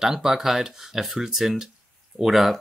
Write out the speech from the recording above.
Dankbarkeit erfüllt sind. Oder